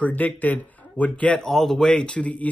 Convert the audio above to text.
Predicted would get all the way to the